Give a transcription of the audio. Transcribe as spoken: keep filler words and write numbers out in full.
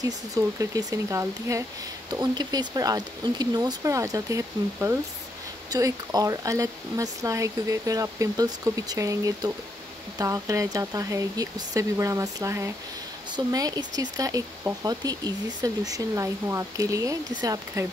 से ज़ोर करके इसे निकालती है तो उनके फेस पर आ उनकी नोज़ पर आ जाते हैं पिंपल्स, जो एक और अलग मसला है, क्योंकि अगर आप पिंपल्स को भी छेड़ेंगे तो दाग रह जाता है, ये उससे भी बड़ा मसला है। सो मैं इस चीज़ का एक बहुत ही इजी सोल्यूशन लाई हूँ आपके लिए, जिसे आप घर।